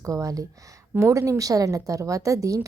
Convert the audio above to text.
3 నిమిషాలైన తర్వాత దీంట్లో.